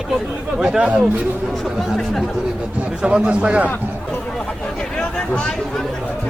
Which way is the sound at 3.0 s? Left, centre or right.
Centre.